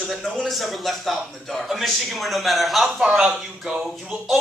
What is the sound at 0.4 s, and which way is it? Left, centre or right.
Speech, centre.